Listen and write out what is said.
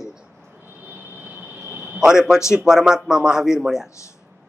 અને પછી પરમાત્મા મહાવીર મળ્યા છે.